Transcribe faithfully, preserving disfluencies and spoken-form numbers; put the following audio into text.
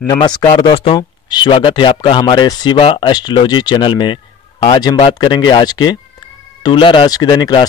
नमस्कार दोस्तों, स्वागत है आपका हमारे शिवा एस्ट्रोलॉजी चैनल में। आज हम बात करेंगे आज के तुला राशि के दैनिक राशि।